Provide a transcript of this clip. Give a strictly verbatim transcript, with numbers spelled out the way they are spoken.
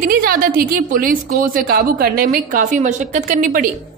इतनी ज्यादा थी कि पुलिस को उसे काबू करने में काफी मशक्कत करनी पड़ी।